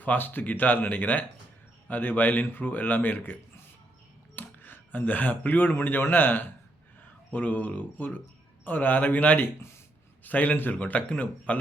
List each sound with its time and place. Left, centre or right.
0.0 s a man's voice: left
4.4 s a man's voice: left